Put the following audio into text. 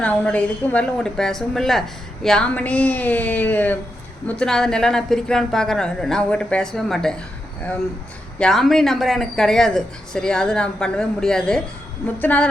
நான் உன்னோட இதுக்கும் வரல, உங்கள்கிட்ட பேசவும் இல்லை. யாமினி முத்துநாதன் எல்லாம் நான் பிரிக்கலான்னு பார்க்குறேன். நான் உங்கள்கிட்ட பேசவே மாட்டேன். யாமினி நம்பர் எனக்கு கிடையாது, சரி, அது நான் பண்ணவே முடியாது. முத்துநாதன்.